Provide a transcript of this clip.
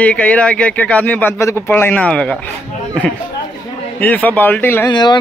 ये कही रहा है कि एक एक आदमी बात बात को ऊपर लेना आवेगा। ये सब बाल्टी लेने।